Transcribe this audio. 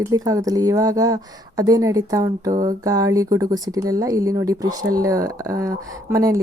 ಇರ್ಲಿಕ್ಕಾಗೋದಿಲ್ಲ. ಇವಾಗ ಅದೇ ನಡೀತಾ ಉಂಟು, ಗಾಳಿ ಗುಡುಗು ಸಿಡಿಲೆಲ್ಲ. ಇಲ್ಲಿ ನೋಡಿ ಪ್ರಿಶಲ್ ಮನೆಯಲ್ಲಿ.